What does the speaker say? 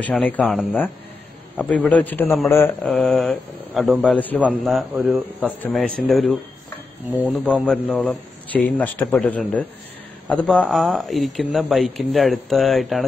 ആണ് ഈ കാണുന്നത്. അപ്പോൾ ഇവിടെ വെച്ചിട്ട് നമ്മുടെ അഡോൺ പാലസിൽ വന്ന ഒരു കസ്റ്റമേഴ്സിന്റെ ഒരു 3 പവൻ വരുന്നോളം ചെയിൻ നഷ്ടപ്പെട്ടിട്ടുണ്ട്. അതിപ്പോൾ ആ ഇരിക്കുന്ന ബൈക്കിന്റെ അടുത്തായിട്ടാണ്.